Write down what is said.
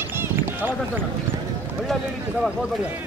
ಒಳ್ಳೆ ಲೀಡ್ ಇತ್ತು, बहुत बढ़िया.